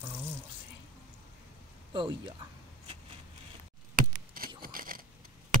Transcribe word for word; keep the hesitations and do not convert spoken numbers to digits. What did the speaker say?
Oh, oh yeah.